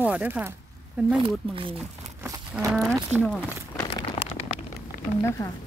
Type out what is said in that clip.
พ้อเด้อค่ะ เพิ่นมาหยุดหม่องนี้ พี่น้อง เบิ่งเด้อค่ะ